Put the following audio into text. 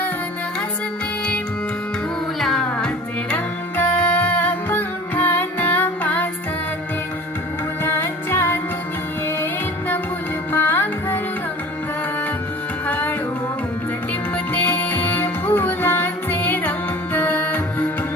हसते, फुलांचे रंग पंखांना फासते. फुलांच्या दुनियेत फुलपाखरू रंग, हळूच टिपते फुलांचे रंग.